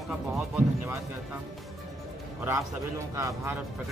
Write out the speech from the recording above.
का बहुत बहुत धन्यवाद करता हूँ और आप सभी लोगों का आभार प्रकट।